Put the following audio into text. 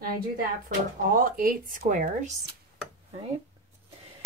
And I do that for all 8 squares, right?